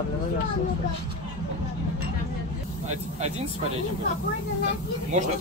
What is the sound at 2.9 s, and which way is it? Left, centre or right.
Speech, right.